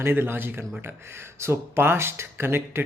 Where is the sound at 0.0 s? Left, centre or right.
Right.